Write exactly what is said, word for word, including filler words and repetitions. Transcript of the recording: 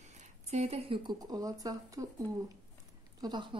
C-də hüquq olacaqdır. U dodaqlar.